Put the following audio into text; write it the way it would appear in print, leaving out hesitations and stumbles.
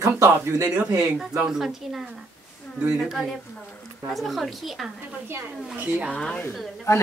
คำตอบอยู่ในเนื้อเพลง ลองดู คนที่น่ารัก ดูในเนื้อเพลง แล้วก็เรียบร้อยน่าจะเป็นคนขี้อาย ขี้อาย ขี้อาย